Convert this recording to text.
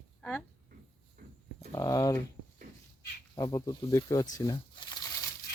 আর? আর আপাতত দেখতে পাচ্ছি না।